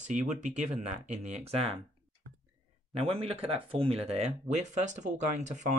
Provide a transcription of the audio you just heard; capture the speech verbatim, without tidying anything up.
So you would be given that in the exam. Now when we look at that formula there, we're first of all going to find